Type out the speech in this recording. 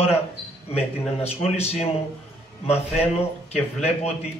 Τώρα με την ενασχόλησή μου μαθαίνω και βλέπω ότι